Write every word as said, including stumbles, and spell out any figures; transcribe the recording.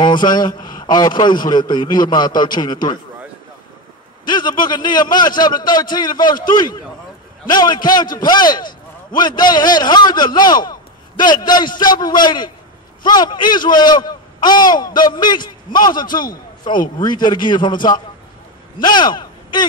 What I'm saying? All praise for that thing. Nehemiah thirteen and three. This is the book of Nehemiah chapter thirteen and verse three. Now it came to pass when they had heard the law that they separated from Israel all the mixed multitude. So read that again from the top. Now it